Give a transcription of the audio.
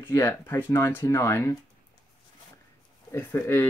Yeah, page 99. If it